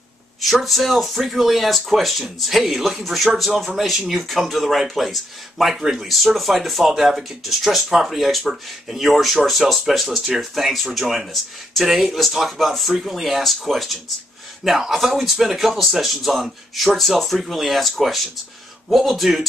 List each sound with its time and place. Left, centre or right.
0.4 s a man's voice: centre